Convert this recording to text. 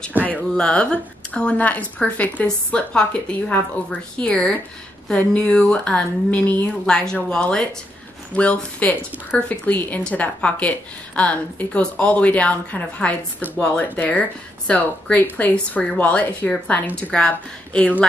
Which I love. Oh, and that is perfect. This slip pocket that you have over here, the new mini Lijah wallet will fit perfectly into that pocket. It goes all the way down, kind of hides the wallet there. So great place for your wallet if you're planning to grab a